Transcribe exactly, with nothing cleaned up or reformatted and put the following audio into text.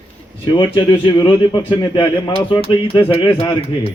शेवटच्या दिवशी विरोधी पक्षनेते आले. मला असं वाटतं इथं सगळे सारखे.